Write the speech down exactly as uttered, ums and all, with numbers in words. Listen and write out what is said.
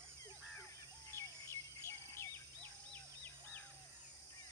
(no speech)